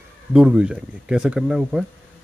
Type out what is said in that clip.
दूर भी हो जाएंगे। कैसे करना है उपाय?